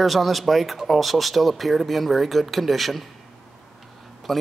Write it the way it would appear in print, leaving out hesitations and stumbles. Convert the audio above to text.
Tires on this bike also still appear to be in very good condition. Plenty